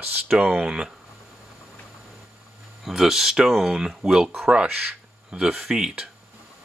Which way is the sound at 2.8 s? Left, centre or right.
Centre.